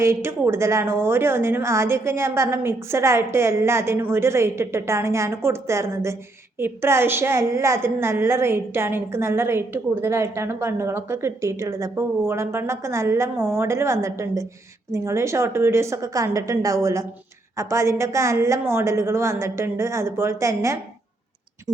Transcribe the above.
Rate കൂടുതലാണ് ഓരോന്നിനും. ആദ്യമൊക്കെ ഞാൻ പറഞ്ഞ മിക്സഡായിട്ട് എല്ലാത്തിനും ഒരു റേറ്റ് ഇട്ടിട്ടാണ് ഞാൻ കൊടുത്തായിരുന്നത്. ഇപ്രാവശ്യം എല്ലാത്തിനും നല്ല റേറ്റാണ്. എനിക്ക് നല്ല റേറ്റ് കൂടുതലായിട്ടാണ് ബണ്ണുകളൊക്കെ കിട്ടിയിട്ടുള്ളത്. അപ്പോൾ വൂളൻ ബണ്ണൊക്കെ നല്ല മോഡൽ വന്നിട്ടുണ്ട്. നിങ്ങൾ ഷോർട്ട് വീഡിയോസൊക്കെ കണ്ടിട്ടുണ്ടാവുമല്ലോ. അപ്പോൾ അതിന്റെയൊക്കെ നല്ല മോഡലുകൾ വന്നിട്ടുണ്ട്. അതുപോലെ തന്നെ.